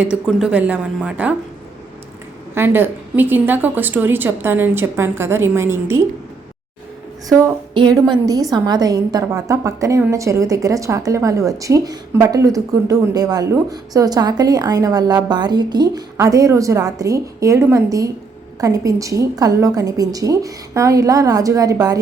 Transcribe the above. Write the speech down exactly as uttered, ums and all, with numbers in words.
వెతుక్కుంటూ వెళ్ళామన్నమాట. అండ్ మీకు ఇందాక ఒక స్టోరీ చెప్తానని చెప్పాను కదా, రిమైనింగ్ది. సో ఏడు మంది సమాధి అయిన తర్వాత పక్కనే ఉన్న చెరువు దగ్గర చాకలి వాళ్ళు వచ్చి బట్టలు ఉతుక్కుంటూ ఉండేవాళ్ళు. సో చాకలి ఆయన వాళ్ళ భార్యకి అదే రోజు రాత్రి ఏడు మంది కనిపించి, కల్లో కనిపించి, ఇలా రాజుగారి భార్య.